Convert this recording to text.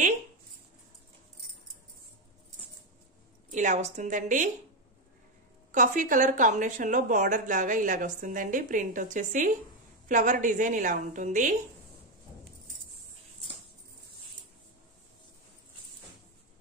ఇలా వస్తుందండి. Coffee colour కాంబినేషన్లో బార్డర్ లాగా ఇలాగ వస్తుందండి. ప్రింట్ వచ్చేసి ఫ్లవర్ డిజైన్ ఇలా ఉంటుంది.